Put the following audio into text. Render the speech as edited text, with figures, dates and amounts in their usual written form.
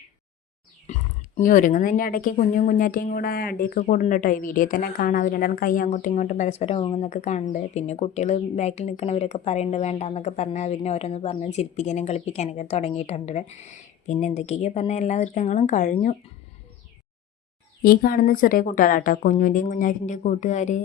ഈ ഒരുങ്ങുന്നതിന്റെ ഇടയ്ക്ക് കുഞ്ഞും കുഞ്ഞാറ്റയും കൂടെ അടിയൊക്കെ കൂടുന്നുണ്ട് കേട്ടോ. ഈ വീഡിയോ തന്നെ കാണാം. അവർ രണ്ടാളും കൈ അങ്ങോട്ടും ഇങ്ങോട്ടും പരസ്പരം ഓങ്ങുന്നൊക്കെ കാണുന്നുണ്ട്. പിന്നെ കുട്ടികൾ ബാക്കിൽ നിൽക്കണവരൊക്കെ പറയുന്നുണ്ട് വേണ്ടാന്നൊക്കെ പറഞ്ഞാൽ പിന്നെ ഓരോന്ന് പറഞ്ഞ് ചിരിപ്പിക്കാനും കളിപ്പിക്കാനൊക്കെ തുടങ്ങിയിട്ടുണ്ട്. പിന്നെ എന്തൊക്കെയൊക്കെ പറഞ്ഞാൽ എല്ലാ ഒരുക്കങ്ങളും കഴിഞ്ഞു. ഈ കാണുന്ന ചെറിയ കുട്ടികളാട്ടോ കുഞ്ഞുന്റെയും കുഞ്ഞാറ്റിന്റെയും കൂട്ടുകാർ.